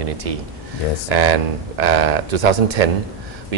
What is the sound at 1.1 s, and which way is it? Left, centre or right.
Speech, right.